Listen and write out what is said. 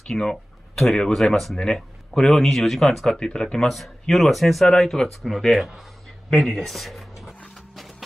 きのトイレがございますんでね。これを24時間使っていただけます。夜はセンサーライトがつくので、便利です。